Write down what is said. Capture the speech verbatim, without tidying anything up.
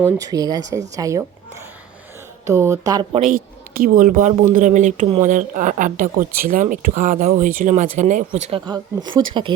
মন ছুঁয়ে গেছে। যাই হোক, তো তারপরেই কি বলবো আর, বন্ধুরা মিলে একটু মজার আড্ডা করছিলাম, একটু খাওয়া দাওয়া হয়েছিল মাঝখানে, ফুচকা খাওয়া ফুচকা খেয়ে।